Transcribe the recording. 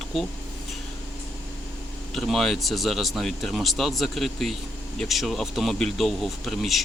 Тримається зараз, навіть термостат закритий. Якщо автомобіль довго в приміщенні.